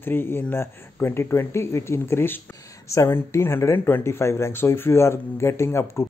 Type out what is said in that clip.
In 2020, it increased 1725 rank. So if you are getting up to